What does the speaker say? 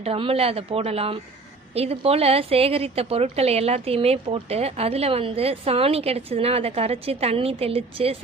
ட்ரம்மில் அதை போடலாம். இது போல் சேகரித்த பொருட்களை எல்லாத்தையுமே போட்டு அதில் வந்து சாணி கிடச்சிதுன்னா அதை கரைச்சி தண்ணி தெளித்து.